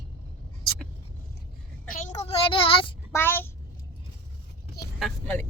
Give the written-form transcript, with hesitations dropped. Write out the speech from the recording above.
Thank you very much. Bye. మళ్ళీ.